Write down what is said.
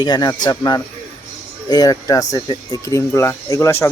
এখানে হচ্ছে আপনার এই একটা আছে, এই ক্রিমগুলা, এগুলা সব।